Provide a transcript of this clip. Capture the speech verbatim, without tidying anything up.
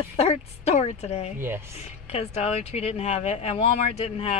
Third store today. Yes. Because Dollar Tree didn't have it and Walmart didn't have.